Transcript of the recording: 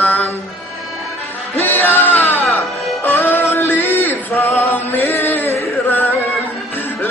Ja, oh lief Almere.